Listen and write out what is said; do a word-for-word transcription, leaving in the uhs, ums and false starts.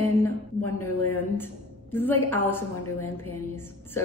In Wonderland. This is like Alice in Wonderland panties. So.